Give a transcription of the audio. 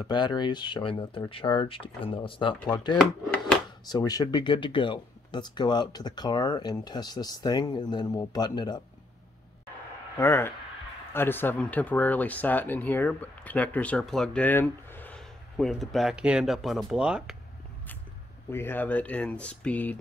The batteries showing that they're charged even though it's not plugged in. So we should be good to go. Let's go out to the car and test this thing, and then we'll button it up. All right, I just have them temporarily sat in here, but connectors are plugged in. We have the back end up on a block. We have it in speed